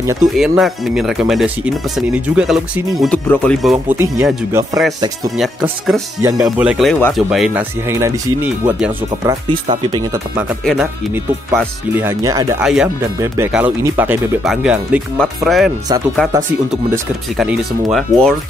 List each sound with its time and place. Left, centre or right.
0.2 s speech: centre
6.2 s speech: centre
9.2 s speech: centre
10.6 s speech: centre